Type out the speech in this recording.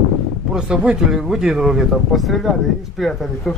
Просто выдернули там, постреляли и спрятали.